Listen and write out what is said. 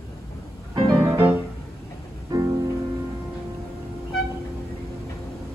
(no speech)